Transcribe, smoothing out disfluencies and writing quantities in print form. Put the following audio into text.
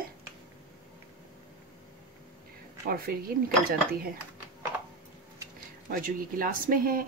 और फिर ये निकल जाती है। और जो ये गिलास में है।